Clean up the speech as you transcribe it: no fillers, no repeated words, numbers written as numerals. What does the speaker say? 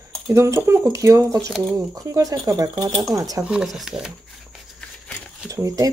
너무 조그맣고 귀여워가지고 큰 걸 살까 말까 하다가 작은 거 샀어요. 종이.